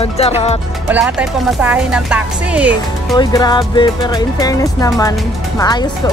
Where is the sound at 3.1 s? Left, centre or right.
Centre.